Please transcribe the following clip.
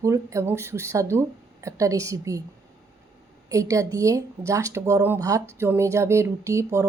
এবং সুস্বাদু একটা রেসিপি। এইটা দিয়ে জাস্ট গরম ভাত জমে যাবে, রুটি।